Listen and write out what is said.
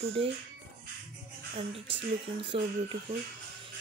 Today, and it's looking so beautiful.